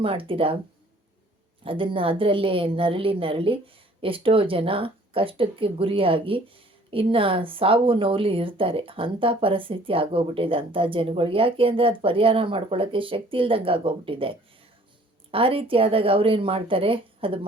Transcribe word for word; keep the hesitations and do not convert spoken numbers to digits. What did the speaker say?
ಮಾಡ್ತೀರಾ? ಅದನ್ನು ಅದರಲ್ಲೇ ನರಳಿ ನರಳಿ ಎಷ್ಟೋ ಜನ ಕಷ್ಟಕ್ಕೆ ಗುರಿಯಾಗಿ ಇನ್ನು ಸಾವು ನೋವಲ್ಲಿ ಇರ್ತಾರೆ. ಅಂಥ ಪರಿಸ್ಥಿತಿ ಆಗೋಗ್ಬಿಟ್ಟಿದೆ ಅಂಥ ಜನಗಳಿಗೆ. ಯಾಕೆ ಅಂದರೆ ಅದು ಪರಿಹಾರ ಮಾಡ್ಕೊಳ್ಳೋಕ್ಕೆ ಶಕ್ತಿ ಇಲ್ದಂಗೆ ಆಗೋಗ್ಬಿಟ್ಟಿದೆ. ಆ ರೀತಿ ಆದಾಗ ಅವ್ರೇನು ಮಾಡ್ತಾರೆ, ಅದು.